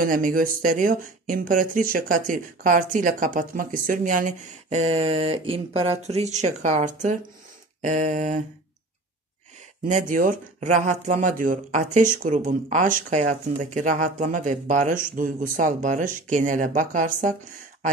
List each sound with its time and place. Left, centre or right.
0.0 s speech: right
7.8 s a sound: right
9.8 s speech: right